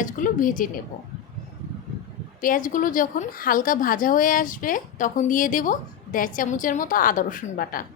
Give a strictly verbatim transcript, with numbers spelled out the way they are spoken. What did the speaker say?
পেঁয়াজগুলো ভেজে নেব। পেঁয়াজগুলো যখন হালকা ভাজা হয়ে আসবে তখন দিয়ে দেব দেড় চামচের মতো আদা রসুন বাটা।